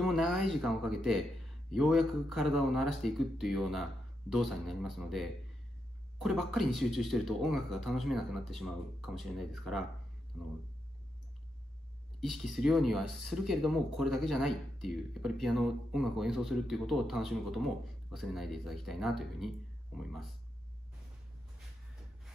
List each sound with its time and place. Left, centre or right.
0.0 s speech: centre
12.2 s speech: centre